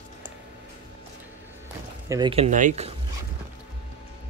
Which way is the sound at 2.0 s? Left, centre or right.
Centre.